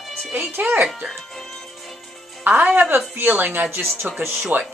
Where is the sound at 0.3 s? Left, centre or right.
Right.